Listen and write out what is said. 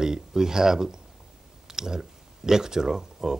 We have a lecturer or